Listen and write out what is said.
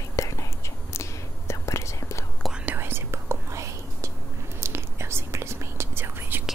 Internet. Então, por exemplo, quando eu recebo algum hate, eu simplesmente, se eu vejo que